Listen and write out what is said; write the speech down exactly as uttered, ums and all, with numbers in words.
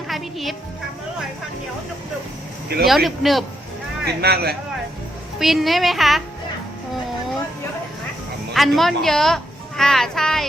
คะพี่ทิพย์ ทำอร่อยค่ะเหนียวหนึบ กินแล้ว เหนียวหนึบหนึบ กินมากเลย อร่อย ๆฟินใช่ไหมคะโอ้ เยอะเห็นไหม อัลมอนด์เยอะ ค่ะใช่